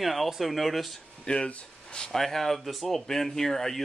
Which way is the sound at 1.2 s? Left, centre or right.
Left.